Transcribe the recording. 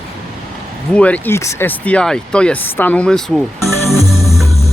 WRX STI to jest stan umysłu.